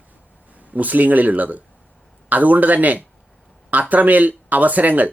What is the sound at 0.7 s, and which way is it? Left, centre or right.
Speech, right.